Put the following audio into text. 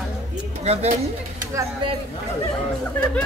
Gatheri. Gatheri.